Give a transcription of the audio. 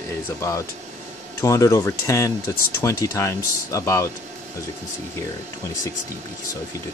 Is about 200 over 10, that's 20 times about, as you can see here, 26 dB. So if you do